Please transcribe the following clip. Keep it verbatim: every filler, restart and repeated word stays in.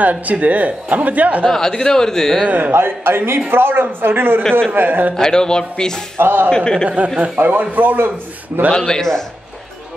அடிச்சுது. ஆமா பத்தியா? அதான் அதுக்கு தான் வருது. ஐ I need problems அப்படின்னு ஒரு இது வருமே. I don't want peace. I want problems. Always.